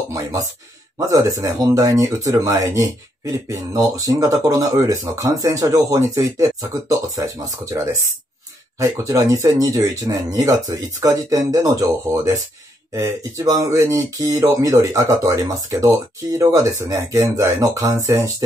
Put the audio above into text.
思います。まずはですね、本題に移る前に、フィリピンの新型コロナウイルスの感染者情報についてサクッとお伝えします。こちらです。はい、こちら2021年2月5日時点での情報です。一番上に黄色、緑、赤とありますけど、黄色がですね、現在の感染して